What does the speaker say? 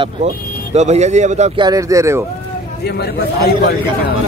आपको। तो भैया जी ये बताओ क्या रेट दे रहे हो? ये हमारे पास कई क्वालिटी के।